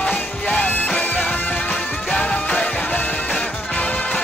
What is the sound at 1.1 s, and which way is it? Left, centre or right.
Music, left.